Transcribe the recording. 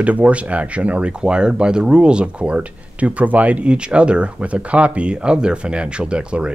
A divorce action are required by the rules of court to provide each other with a copy of their financial declaration.